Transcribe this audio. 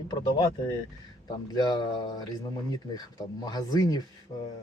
І продавати там для різноманітних там магазинів.